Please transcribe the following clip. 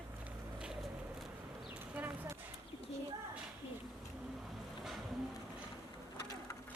Kerem sen. 2, 1.